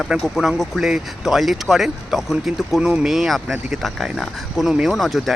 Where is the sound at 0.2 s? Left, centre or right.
Centre.